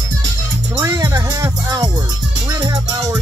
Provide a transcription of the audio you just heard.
3.5 hours. 3.5 hours.